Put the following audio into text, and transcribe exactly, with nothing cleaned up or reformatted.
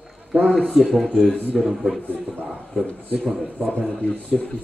Da es vier Punkte, siebenundfünfzig Komma acht fünf Sekunden. Four Penalties, fifty.